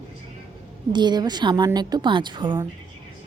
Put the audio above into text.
দিয়ে দেবো সামান্য একটু পাঁচ ফোড়ন।